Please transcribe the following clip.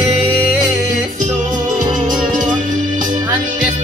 Esto. Antes.